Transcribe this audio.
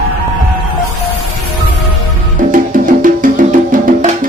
(no speech)